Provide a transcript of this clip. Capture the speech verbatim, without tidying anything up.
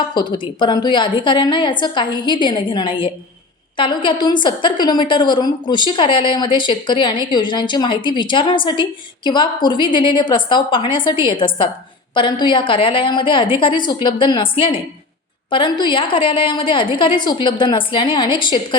होत होती, परंतु या अधिकाऱ्यांना याचं काहीही देणं घेणं नाहीये. तालुक्यातून सत्तर किलोमीटरवरून कृषी कार्यालयामध्ये शेतकरी अनेक योजनांची माहिती विचारण्यासाठी किंवा पूर्वी दिलेले प्रस्ताव पाहण्यासाठी येत असतात, परंतु या कार्यालयामध्ये अधिकारीच उपलब्ध नसल्याने परंतु या कार्यालयामध्ये अधिकारीच उपलब्ध नसल्याने अनेक शेतकरी.